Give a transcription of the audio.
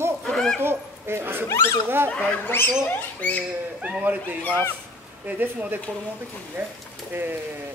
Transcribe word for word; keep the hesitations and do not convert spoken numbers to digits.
子供と、えー、遊ぶことが大事だと、えー、思われています。えー、ですので子供の時にね、えー